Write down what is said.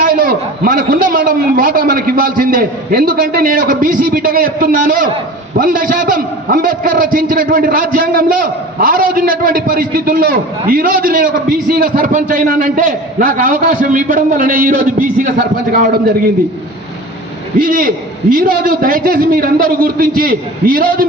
స్థాయిలో మనకున్న మనం వాటా మనకి ఇవ్వాల్సిందే. ఎందుకంటే నేను ఒక బీసీ బిడ్డగా చెప్తున్నాను, 100% అంబేద్కర్ రచించినటువంటి రాజ్యాంగంలో ఆ రోజు ఉన్నటువంటి పరిస్థితుల్లో ఈ రోజు నేను ఒక బీసీగా సర్పంచ్ అయినానంటే నాకు అవకాశం ఇవ్వడం వల్లనే ఈ రోజు బీసీగా సర్పంచ్ కావడం జరిగింది. ఇది ఈ రోజు దయచేసి మీరందరూ గుర్తించి ఈ రోజు.